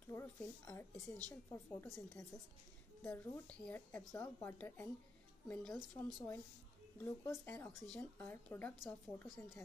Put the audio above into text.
Chlorophyll are essential for photosynthesis. The root hair absorb water and minerals from soil. Glucose and oxygen are products of photosynthesis.